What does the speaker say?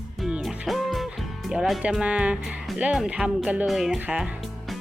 นี่นะคะ เดี๋ยวเราจะมาเริ่มทำกันเลยนะคะ